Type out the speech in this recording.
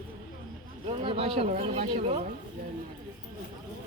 আগে বাইশা লোক, আগে বাইশা লোক ভাই।